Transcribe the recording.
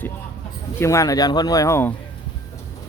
ทีมงานอาจารย์คอนวอยเฮา